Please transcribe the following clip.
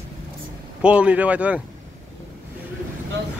Полный деп aytib bering.